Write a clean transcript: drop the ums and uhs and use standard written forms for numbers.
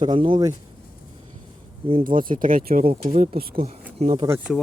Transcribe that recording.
Новий. Він 23-го року випуску, напрацювання.